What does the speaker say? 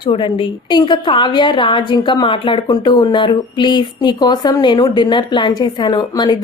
చూడండి. ఇంకా కావ్య రాజ్ ఇంకా మాట్లాడుకుంటూ ఉన్నారు. ప్లీజ్ నీకోసం నేను డిన్నర్ ప్లాన్ చేశాను, మన.